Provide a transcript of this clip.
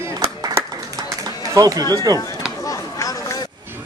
Focus, let's go.